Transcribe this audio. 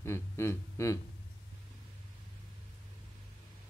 Ừ.